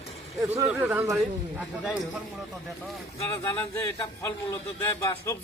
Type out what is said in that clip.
আপনারা জানেন যে এটা ফল মূলত দেয় বা সবজি।